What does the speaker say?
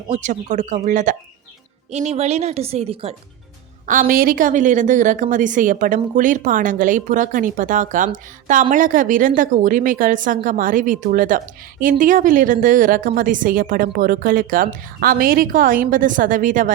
உச்சம் கொடுக்க உள்ளது. இனி வெளிநாட்டு செய்திகள். அமெரிக்காவிலிருந்து இறக்குமதி செய்யப்படும் குளிர்பானங்களை புறக்கணிப்பதாக தமிழக விருந்தக உரிமைகள் சங்கம் அறிவித்துள்ளது. இந்தியாவிலிருந்து இறக்குமதி செய்யப்படும் பொருட்களுக்கு அமெரிக்கா 50%